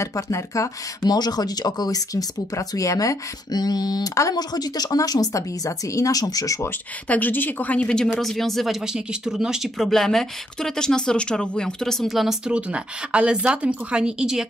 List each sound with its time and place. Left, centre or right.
0.0 s speech: left
1.0 s speech: left
3.5 s speech: left
4.1 s speech: left
4.4 s speech: left
7.1 s speech: left; by 8.7 s centre
8.8 s speech: centre
9.8 s speech: centre
12.4 s speech: centre